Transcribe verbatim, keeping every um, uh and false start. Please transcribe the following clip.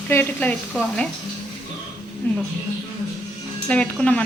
Plate ఇట్లా పెట్టుకోవాలి. ఇంగో ఇట్లా పెట్టుకున్నాం.